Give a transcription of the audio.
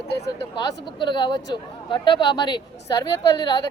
ఉద్దేశంతో పాసుబుక్కులు కావచ్చు, మరి సర్వేపల్లి.